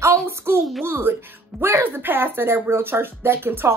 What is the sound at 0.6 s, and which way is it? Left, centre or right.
Speech, centre.